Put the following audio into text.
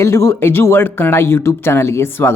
ಎಲ್ರಿಗೂ ಎಜು world Kannada YouTube ಚಾನಲ್ಗೆ ಸ್ವಾಗತ.